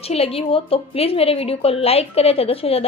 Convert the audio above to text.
अच्छी लगी हो तो प्लीज़ मेरे वीडियो को लाइक करें, ज़्यादा से ज़्यादा।